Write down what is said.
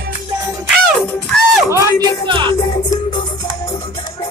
Au! Au!